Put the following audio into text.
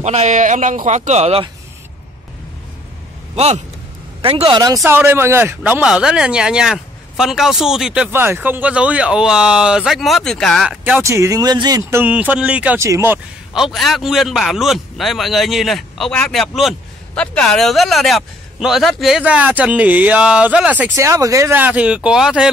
Con này em đang khóa cửa rồi. Vâng, cánh cửa đằng sau đây mọi người, đóng mở rất là nhẹ nhàng. Phần cao su thì tuyệt vời, không có dấu hiệu rách móp gì cả. Keo chỉ thì nguyên zin, từng phân ly keo chỉ một. Ốc ác nguyên bản luôn. Đây mọi người nhìn này, ốc ác đẹp luôn. Tất cả đều rất là đẹp. Nội thất ghế da trần nỉ rất là sạch sẽ, và ghế da thì có thêm.